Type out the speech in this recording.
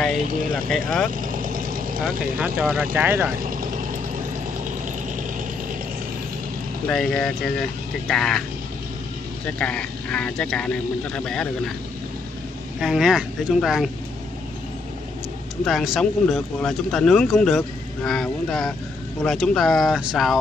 Cây như là cây ớt, ớt thì nó cho ra trái rồi. Đây cái cà, trái cà này mình có thể bẻ được nè, ăn ha, để chúng ta ăn. Chúng ta ăn sống cũng được, hoặc là chúng ta nướng cũng được, hoặc là chúng ta xào.